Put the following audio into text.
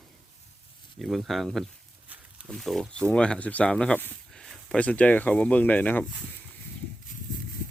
นี่เบิ่งหางเพิ่น ลำโตสูง153นะครับ ใครสนใจก็เข้ามาเบิ่งได้นะครับ